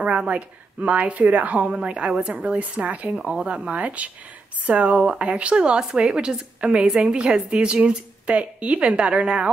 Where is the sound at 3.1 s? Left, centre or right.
Right.